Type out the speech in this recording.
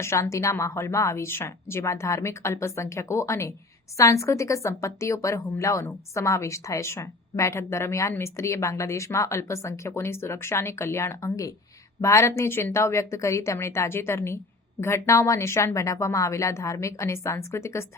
અશાંતિના માહોલમાં આવી છે, જેમાં ધાર્મિક અલ્પસંખ્યકો અને સાંસ્કૃતિક સંપત્તિઓ પર હુમલાઓનો સમાવેશ થાય છે. બેઠક દરમિયાન મિસ્ત્રીએ બાંગ્લાદેશમાં અલ્પસંખ્યકોની સુરક્ષા અને કલ્યાણ અંગે ભારતની ચિંતાઓ વ્યક્ત કરી. તેમણે તાજેતરની ઘટનાઓમાં નિશાન બનાવવામાં આવેલા ધાર્મિક અને સાંસ્કૃતિક